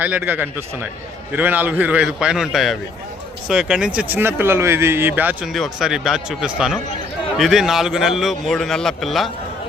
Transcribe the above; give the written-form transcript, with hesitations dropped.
హైలైట్గా కనిపిస్తున్నాయి. 24, 25 పైన ఉంటాయి అవి. సో ఇక్కడ నుంచి చిన్న పిల్లలు, ఇది ఈ బ్యాచ్ ఉంది, ఒకసారి ఈ బ్యాచ్ చూపిస్తాను. ఇది 4 నెలలు 3 నెలల పిల్ల.